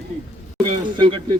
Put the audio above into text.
संघटने.